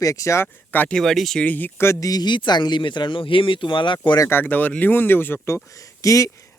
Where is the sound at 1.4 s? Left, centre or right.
Left.